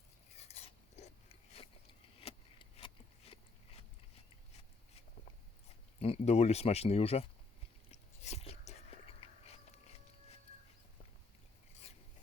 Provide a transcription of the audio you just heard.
Доволі смачний уже.